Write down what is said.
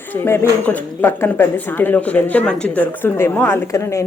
Maybe ఇంకొంచెం పక్కన పెద్ద సిటీలోకి వెళ్తే మంచి దొరుకుతుందేమో, అందుకని నేను.